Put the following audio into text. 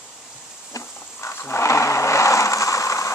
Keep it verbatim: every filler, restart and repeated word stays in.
Some more cable here.